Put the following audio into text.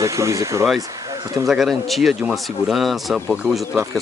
Aqui o Luiz de Queiroz, nós temos a garantia de uma segurança, porque hoje o tráfego é